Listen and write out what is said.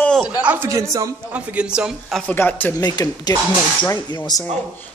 Oh, I'm forgetting some. I'm forgetting some. I forgot to make and get more drink. You know what I'm saying? Oh.